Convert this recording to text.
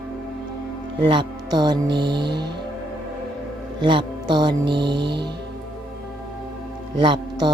หลับตอนนี้ หลับตอนนี้ หลับต